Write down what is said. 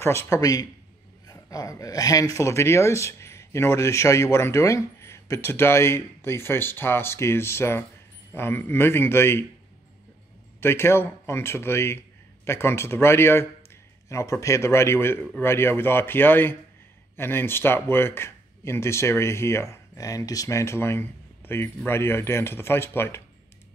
Across probably a handful of videos in order to show you what I'm doing. But today the first task is moving the decal back onto the radio, and I'll prepare the radio with IPA and then start work in this area here and dismantling the radio down to the faceplate.